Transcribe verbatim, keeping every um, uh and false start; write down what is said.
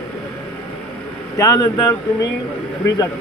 त्या नंतर तुमी फ्री जातले.